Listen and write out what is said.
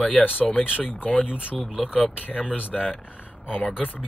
But yeah, so make sure you go on YouTube, look up cameras that are good for